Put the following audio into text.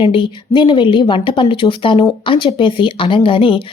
నేను వెళ్ళి వంట పనులు చూస్తాను అని చెప్పేసి అనంగానే.